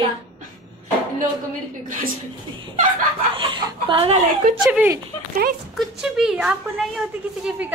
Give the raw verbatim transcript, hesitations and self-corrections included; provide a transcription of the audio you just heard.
लोगों को मेरी फिक्र हो जाती। पागल है कुछ भी गाइस, कुछ भी आपको नहीं होती किसी की फिक्र।